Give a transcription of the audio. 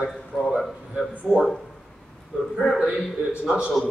Like the product you had before. But apparently it's not so.